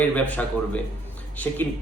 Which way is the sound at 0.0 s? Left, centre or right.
Centre.